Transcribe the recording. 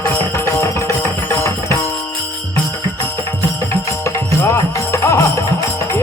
वाह।